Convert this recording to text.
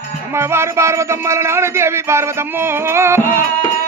అమ్మవారు పార్వతమ్మ నాడు దేవి పార్వతమ్మో.